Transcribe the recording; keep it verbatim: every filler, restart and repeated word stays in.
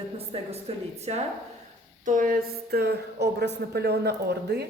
dziewiętnastego stulecia. To jest e, obraz Napoleona Ordy.